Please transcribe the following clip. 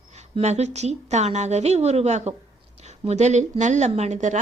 மகிழ்ச்சி தானாகவே உருவாகும். முதலில் நல்ல மனிதராக.